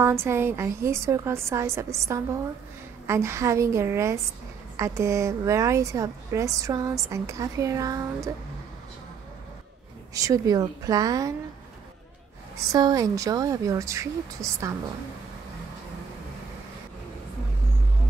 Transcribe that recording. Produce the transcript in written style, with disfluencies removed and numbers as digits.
Fountain and historical sites of Istanbul, and having a rest at the variety of restaurants and cafes around should be your plan. So enjoy your trip to Istanbul.